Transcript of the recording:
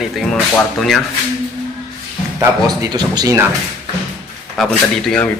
Ito yung mga kwarto niya. Tapos dito sa kusina, papunta dito yung aming